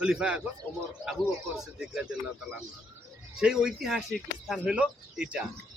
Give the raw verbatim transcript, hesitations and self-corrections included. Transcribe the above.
খলিফা ওমর আবু বকর সিদ্দিক রাদিয়াল্লাহু তাআলা আনহু। সেই ঐতিহাসিক স্থান হলো এটা।